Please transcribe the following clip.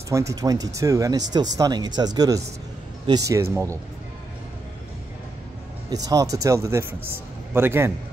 2022, and it's still stunning. It's as good as this year's model. It's hard to tell the difference. But again,